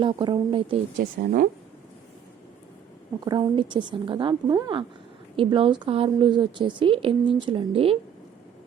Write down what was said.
ఇలా ఒక రౌండ్ అయితే ఇచ్చేసాను. ఒక రౌండ్ ఇచ్చేసాను కదా. ఇప్పుడు ఈ బ్లౌజ్కి ఆర్మ్ లూజ్ వచ్చేసి 8 ఇంచులండి.